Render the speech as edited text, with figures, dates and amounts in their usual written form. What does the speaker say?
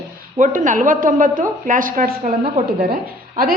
ಒಟ್ಟು 49 ಫ್ಲ್ಯಾಶ್ ಕಾರ್ಡ್ಸ್ಗಳನ್ನು ಕೊಟ್ಟಿದ್ದಾರೆ. ಅದೇ.